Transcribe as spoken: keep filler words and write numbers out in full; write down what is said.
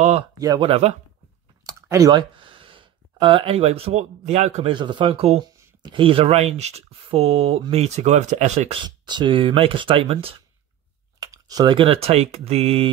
Yeah, whatever. Anyway, uh, anyway, so what the outcome is of the phone call, he's arranged for me to go over to Essex to make a statement. So they're gonna take the